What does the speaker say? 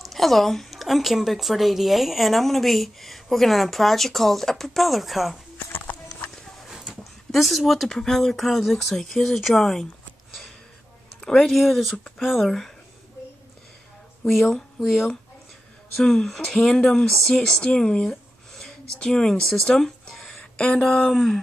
Hello, I'm Kim Bigfoot 88, and I'm going to be working on a project called a Propellor car. This is what the propeller car looks like. Here's a drawing. Right here, there's a propeller, wheel, some tandem steering system, and